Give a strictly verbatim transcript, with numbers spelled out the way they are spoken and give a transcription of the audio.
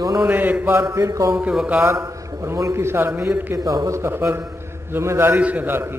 उन्होंने एक बार फिर कौम के वक़ार और मुल्क की सालमियत के तहफ़्फ़ुज़ का फ़र्ज़ ज़िम्मेदारी से अदा किया।